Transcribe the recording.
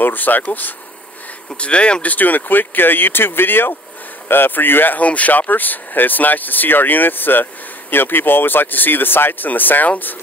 Motorcycles. And today I'm just doing a quick YouTube video for you at-home shoppers. It's nice to see our units. You know, people always like to see the sights and the sounds.